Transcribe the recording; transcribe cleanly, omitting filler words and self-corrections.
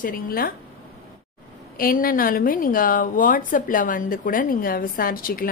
சரிங்களா? என்னன்னாலுமே நீங்கள் வாட்ஸ்அப்பில் வந்து கூட நீங்கள் விசாரிச்சுக்கலாம்.